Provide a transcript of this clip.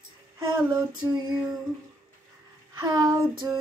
Hello to you, how do